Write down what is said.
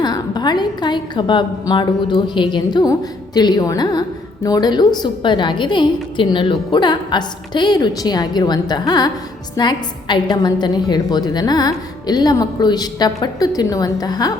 ಬಾಳೆಕಾಯಿ ಕಬಾಬ್ ಮಾಡುವುದು ಹೇಗೆಂದು ತಿಳಿಯೋಣ. ನೋಡಲು ಸೂಪರ್ ಆಗಿದೆ, ತಿನ್ನಲು ಕೂಡ ಅಷ್ಟೇ ರುಚಿಯಾಗಿರುವಂತಹ ಸ್ನ್ಯಾಕ್ಸ್ ಐಟಮ್ ಅಂತಲೇ ಹೇಳ್ಬೋದು. ಇದನ್ನು ಎಲ್ಲ ಮಕ್ಕಳು ಇಷ್ಟಪಟ್ಟು ತಿನ್ನುವಂತಹ.